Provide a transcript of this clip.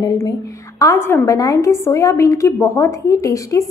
में। आज हम बनाएंगे सोयाबीन की बहुत ही टेस्टी।